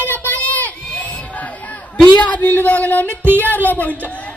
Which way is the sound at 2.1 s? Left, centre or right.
Left.